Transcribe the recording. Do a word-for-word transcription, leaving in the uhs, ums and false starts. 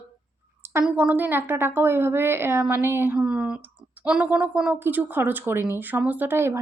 আমি কোনো দিন একটা টাকাও এভাবে মানে অন্য কোনো কোনো কিছু খরচ করিনি, সমস্তটাই।